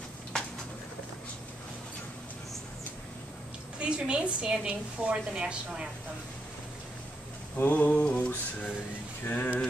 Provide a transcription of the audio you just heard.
Please remain standing for the national anthem. Oh, say can.